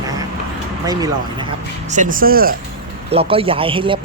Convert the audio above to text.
นะฮะไม่มีรอยนะครับ เซ็นเซอร์ เราก็ย้ายให้เรียบ